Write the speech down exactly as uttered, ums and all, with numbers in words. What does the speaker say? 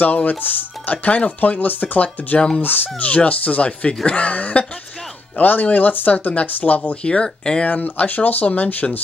So it's uh, kind of pointless to collect the gems, just as I figured. Well, anyway, let's start the next level here, and I should also mention,